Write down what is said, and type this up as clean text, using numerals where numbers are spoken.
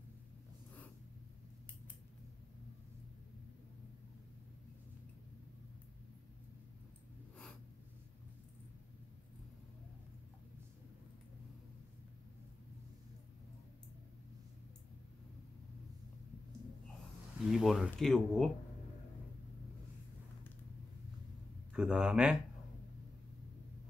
2번을 끼우고 그 다음에.